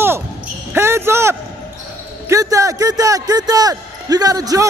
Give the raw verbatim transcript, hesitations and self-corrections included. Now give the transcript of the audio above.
Hands up! Get that, get that, get that! You gotta jump.